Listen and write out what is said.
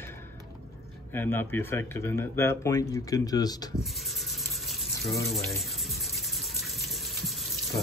and not be effective. And at that point, you can just throw it away.